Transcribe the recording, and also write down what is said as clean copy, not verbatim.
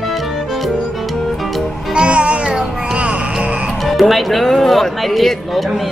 ไม่ติดลบไม่ติดลบ